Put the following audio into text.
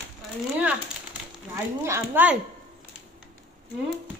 Ini, lainnya amai.